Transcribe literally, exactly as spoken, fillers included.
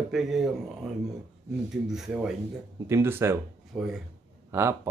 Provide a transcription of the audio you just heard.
Eu peguei no, no time do céu ainda. No time do céu? Foi. Rapaz.